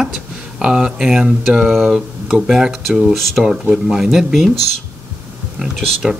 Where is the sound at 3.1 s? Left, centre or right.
Centre.